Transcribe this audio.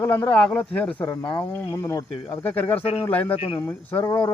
ಆಗಲ್ಲ ಅಂದ್ರೆ ಆಗಲ್ಲ ಅಂತ ಹೇಳ್ರಿ ಸರ್, ನಾವು ಮುಂದೆ ನೋಡ್ತೀವಿ. ಅದಕ್ಕೆ ಕರಿಗಾರ ಸರ್ ನೀವು ಲೈನ್ ತಗೊಂಡು ಸರ್ಗಳು.